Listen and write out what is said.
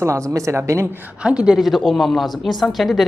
Lazım? Mesela benim hangi derecede olmam lazım? İnsan kendi